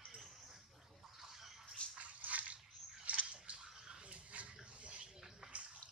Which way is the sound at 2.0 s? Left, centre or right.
Right.